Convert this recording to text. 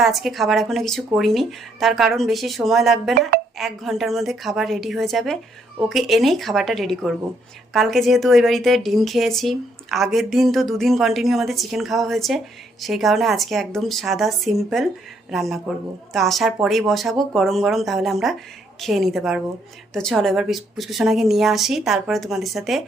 আজকে খাবার এখনও কিছু করিনি, তার কারণ বেশি সময় লাগবে না, 1 ঘন্টার মধ্যে খাবার রেডি হয়ে যাবে। ওকে এনেই খাবারটা রেডি করব। কালকে যেহেতু ওই বাড়িতে ডিম খেয়েছি, আগের দিন তো দুদিন কন্টিনিউ আমাদের চিকেন খাওয়া হয়েছে, সেই কারণে আজকে একদম সাদা সিম্পল রান্না করব। তো আসার পরেই বসাবো গরম গরম, তাহলে আমরা খেয়ে নিতে পারবো। তো চলো এবার পুচকুসোনাকে নিয়ে আসি, তারপরে তোমাদের সাথে।